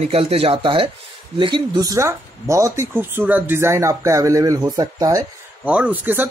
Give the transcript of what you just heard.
निकलते जाता है, लेकिन दूसरा बहुत ही खूबसूरत डिजाइन आपका अवेलेबल हो सकता है। और उसके साथ।